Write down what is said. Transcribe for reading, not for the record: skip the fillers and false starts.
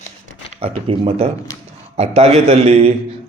అటు పిమ్మట అట్టాగే తల్లి.